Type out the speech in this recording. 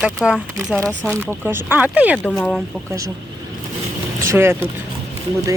Така, зараз вам покажу. А, та я дома вам покажу, що я тут буду.